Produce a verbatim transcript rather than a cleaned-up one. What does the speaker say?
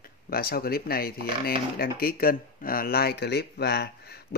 Và sau clip này thì anh em đăng ký kênh, like clip và.